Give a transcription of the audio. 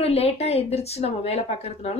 லேட்டாக எந்திரிச்சு நம்ம வேலை பார்க்கறதுனால.